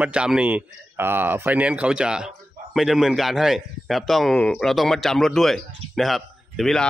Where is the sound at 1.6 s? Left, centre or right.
Right; by 6.9 s centre.